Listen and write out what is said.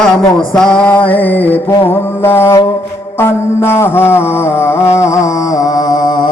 Musaibun law annaha.